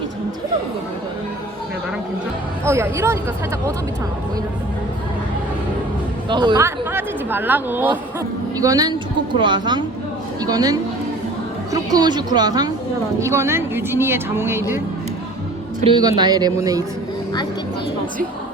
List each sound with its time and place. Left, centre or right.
2.6 s speech: centre
6.2 s speech: centre
15.8 s speech: centre